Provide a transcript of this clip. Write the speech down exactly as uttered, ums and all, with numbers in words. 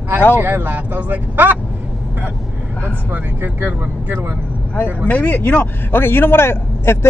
Actually, I laughed. I was like, ha! That's funny. Good, good one. Good one. I, Good one. Maybe, you know, okay, you know what I, if they